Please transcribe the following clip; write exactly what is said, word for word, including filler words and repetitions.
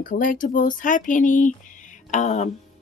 Collectibles. Hi, Penny. Um,